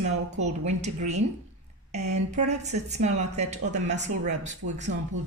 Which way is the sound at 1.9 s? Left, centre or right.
Centre.